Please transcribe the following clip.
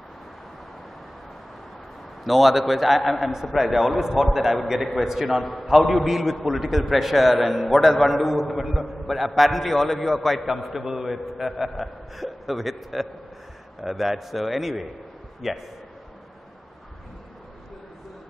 No other question? I'm surprised. I always thought that I would get a question on how do you deal with political pressure and what does one do? But apparently all of you are quite comfortable with that. So anyway, yes.